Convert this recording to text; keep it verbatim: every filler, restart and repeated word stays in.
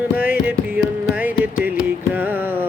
নাই রে পিয়ন, নাই রে টেলিগ্রাম।